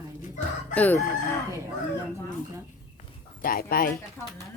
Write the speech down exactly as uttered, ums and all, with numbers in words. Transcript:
เออ จ่ายไป